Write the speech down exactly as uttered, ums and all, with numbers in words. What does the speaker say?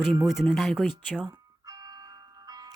우리 모두는 알고 있죠.